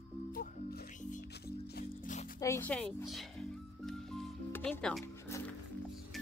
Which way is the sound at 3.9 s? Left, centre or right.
Centre.